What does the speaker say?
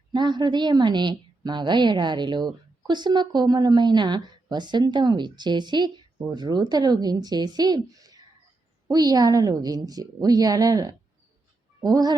నా హృదయం అనే మగ ఎడారిలో కుసుమ కోమలమైన వసంతం విచ్చేసి ఉర్రూతలూగించేసి ఉయ్యాలలూగించి ఉయ్యాల ఊహ.